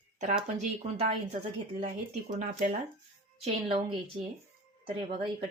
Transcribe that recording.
तर आपण जे इकडून 10 इंचाचं घेतलेलं आहे तिकडून आपल्याला चेन लावून घ्यायची आहे. तर हे बघा, इकडे.